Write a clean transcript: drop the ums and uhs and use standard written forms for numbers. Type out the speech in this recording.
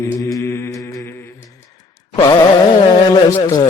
പാലസ്തീ.